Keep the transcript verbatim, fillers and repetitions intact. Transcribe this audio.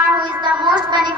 Who is the most beneficent.